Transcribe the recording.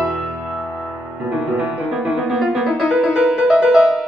(no speech)